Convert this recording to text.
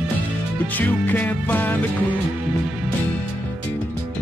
But you can't find a clue.